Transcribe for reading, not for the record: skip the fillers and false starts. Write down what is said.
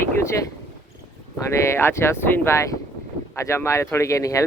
ગયું છે. અને આ છે અશ્વિનભાઈ. આજે અમારે થોડીક એની હેલ્પ.